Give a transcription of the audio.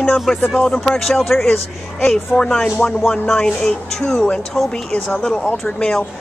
Number at the Baldwin Park Shelter is A4911982, and Toby is a little altered male.